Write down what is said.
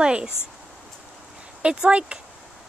Place. It's like